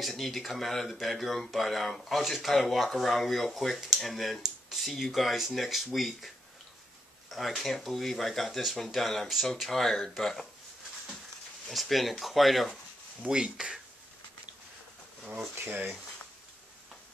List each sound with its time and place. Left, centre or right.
0.0 s speech: centre
11.6 s speech: centre
13.3 s speech: centre
15.7 s speech: right